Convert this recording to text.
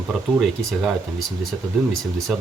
Температури, які сягають там 81-82.